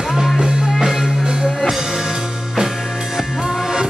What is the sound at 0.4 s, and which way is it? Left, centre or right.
Music, right.